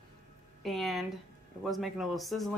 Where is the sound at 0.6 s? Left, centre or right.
Centre.